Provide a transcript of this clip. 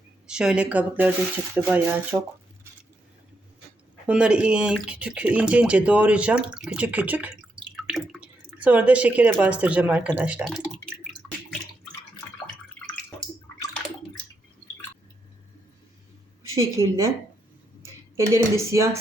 Şöyle kabukları da çıktı bayağı çok. Bunları küçük ince ince doğrayacağım. Küçük küçük. Sonra da şekere bastıracağım arkadaşlar. Bu şekilde. Ellerimde siyah.